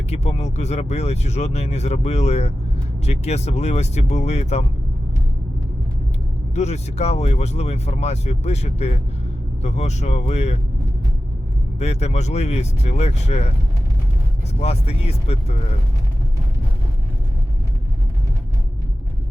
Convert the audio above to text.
Які помилки зробили, чи жодної не зробили, чи які особливості були там. Дуже цікаво і важливу інформацію пишете, того що ви даєте можливість легше скласти іспит.